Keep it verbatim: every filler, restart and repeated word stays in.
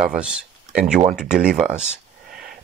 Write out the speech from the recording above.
Love us and you want to deliver us.